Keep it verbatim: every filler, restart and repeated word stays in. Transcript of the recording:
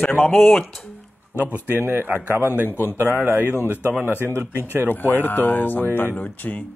¡Se mamut! No, pues tiene, acaban de encontrar ahí donde estaban haciendo el pinche aeropuerto, Ah, güey. Santa Luchi.